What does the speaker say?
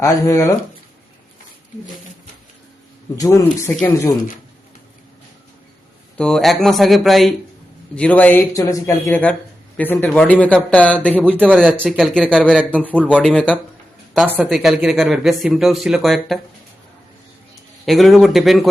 আজ হয়ে গেল June, 2 June. তো এক মাস আগে প্রায় 0/8 চলেছে ক্যালকেরিয়া কার্ব। পেশেন্টের বডি মেকআপটা দেখে বুঝতে পারা যাচ্ছে ক্যালকেরিয়া কার্বের একদম full body makeup. তার সাথে ক্যালকেরিয়া কার্বের বেশ সিমটমস ছিল কয়েকটা, এগুলোর উপর ডিপেন্ড।